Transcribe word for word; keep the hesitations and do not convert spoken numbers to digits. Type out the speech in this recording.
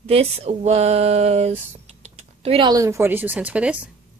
This was three dollars and forty-two cents for this.